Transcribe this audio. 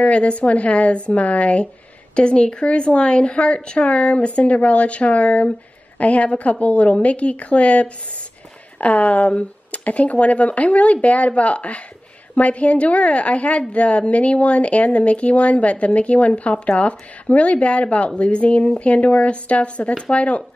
This one has my Disney Cruise Line heart charm, a Cinderella charm. I have a couple little Mickey clips. I think one of them, I'm really bad about my Pandora. I had the mini one and the Mickey one, but the Mickey one popped off. I'm really bad about losing Pandora stuff, so that's why I don't